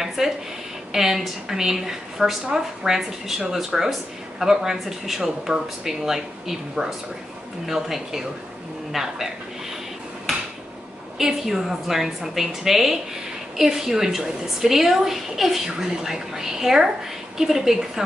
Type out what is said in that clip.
Rancid. And I mean, first off, rancid fish oil is gross. How about rancid fish oil burps being like even grosser? No thank you, not there. If you have learned something today, if you enjoyed this video, if you really like my hair, give it a big thumbs